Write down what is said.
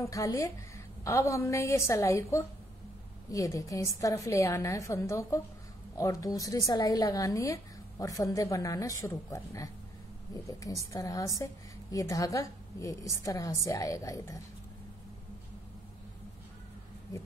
उठा लिए। अब हमने ये सिलाई को ये देखें इस तरफ ले आना है फंदों को और दूसरी सिलाई लगानी है और फंदे बनाना शुरू करना है। ये देखें इस तरह से ये धागा ये इस तरह से आएगा इधर। ये।